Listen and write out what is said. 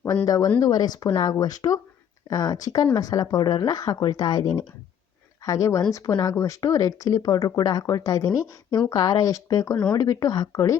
1.5 spoon ಆಗುವಷ್ಟು chicken masala ಪೌಡರ್ನ ಹಾಕ್ಕೊಳ್ತಾ ಇದ್ದೀನಿ. ಹಾಗೆ 1 ಸ್ಪೂನ್ ಆಗುವಷ್ಟು red chilli powder ಕೂಡ ಹಾಕ್ಕೊಳ್ತಾ ಇದ್ದೀನಿ. ನೀವು ಖಾರ ಎಷ್ಟು ಬೇಕೋ ನೋಡಿಬಿಟ್ಟು ಹಾಕ್ಕೊಳ್ಳಿ.